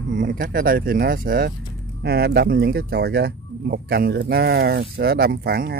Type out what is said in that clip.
Mình cắt ở đây thì nó sẽ đâm những cái chồi ra, một cành rồi nó sẽ đâm khoảng.